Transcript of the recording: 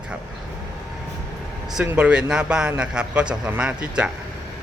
ครับ ซึ่งบริเวณหน้าบ้านนะครับ ก็จะสามารถที่จะ